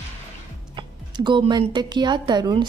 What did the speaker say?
Gomantakiya Tarun.